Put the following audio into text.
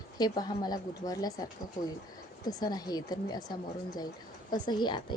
हे पाहा, मला गुदमरल्यासारखं होईल. तसं नाही तर मी असा मरून जाईल. असंही आता.